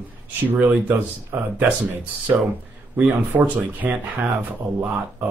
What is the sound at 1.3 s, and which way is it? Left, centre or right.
Speech, right.